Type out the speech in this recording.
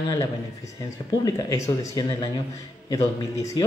A la beneficencia pública. Eso decía en el año 2018.